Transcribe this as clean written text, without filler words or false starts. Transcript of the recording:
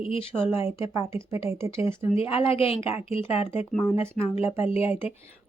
ఈ షోలో అయితే పార్టిసిపేట్ అయితే చేస్తుంది. అలాగే ఇంకా అఖిల్ సార్థక్, మానస్ నాగులపల్లి అయితే.